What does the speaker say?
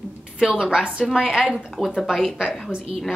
fill the rest of my egg with the bite that was eaten.